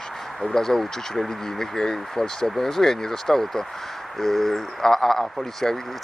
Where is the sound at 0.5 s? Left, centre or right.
Centre.